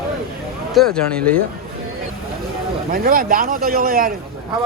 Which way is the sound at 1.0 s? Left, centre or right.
Centre.